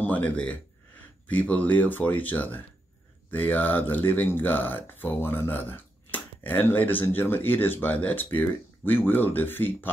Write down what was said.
Money there. People live for each other. They are the living God for one another. And ladies and gentlemen, it is by that spirit we will defeat